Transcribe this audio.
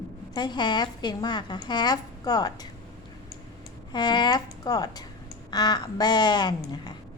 ใช้ have เก่งมากค่ะ Have got a band นะคะ